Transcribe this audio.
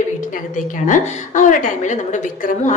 വീട്ടിനകത്തേക്കാണ്. ആ ഒരു ടൈമിൽ നമ്മുടെ വിക്രമും ആ